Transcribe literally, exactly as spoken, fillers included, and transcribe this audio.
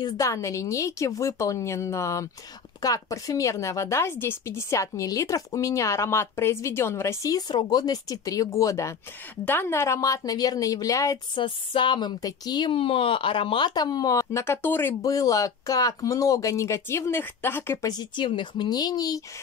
Из данной линейки выполнен как парфюмерная вода, здесь пятьдесят миллилитров. У меня аромат произведен в России, срок годности три года. Данный аромат, наверное, является самым таким ароматом, на который было как много негативных, так и позитивных мнений.